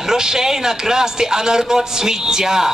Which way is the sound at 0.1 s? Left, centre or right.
Centre.